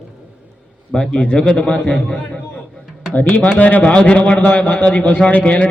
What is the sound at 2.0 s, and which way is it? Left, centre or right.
Speech, centre.